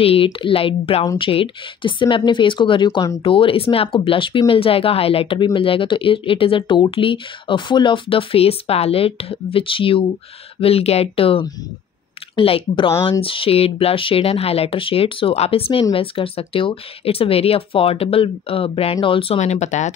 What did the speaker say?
Shade, light brown shade, जिससे मैं अपने फेस को कर रही हूँ कॉन्टोर। इसमें आपको ब्लश भी मिल जाएगा, हाईलाइटर भी मिल जाएगा। तो it is a totally full of the face palette which you will get like bronze shade, blush shade and highlighter shade. So आप इसमें इन्वेस्ट कर सकते हो। It's a very affordable brand also, मैंने बताया।